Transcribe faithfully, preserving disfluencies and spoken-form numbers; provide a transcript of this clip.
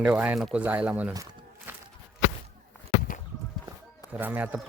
वाया नको जायला म्हणून. तर आम्ही आता.